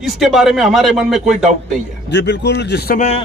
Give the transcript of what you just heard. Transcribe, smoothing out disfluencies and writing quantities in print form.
इसके बारे में हमारे मन में कोई डाउट नहीं है। जी बिल्कुल, जिस समय।